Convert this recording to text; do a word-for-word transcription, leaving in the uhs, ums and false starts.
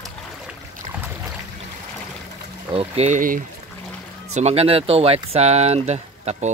Okay. So maganda to, white sand. Tapos